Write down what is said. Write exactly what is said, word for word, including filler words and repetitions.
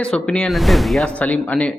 Opinion అంటే రియాజ్ సలీం అనే.